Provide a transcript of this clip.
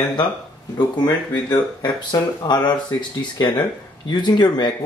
The document with the Epson RR60 scanner using your MacBook.